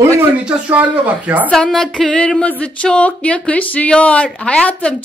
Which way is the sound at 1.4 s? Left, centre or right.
Centre.